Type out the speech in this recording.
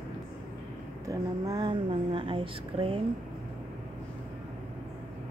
Ito naman, mga ice cream.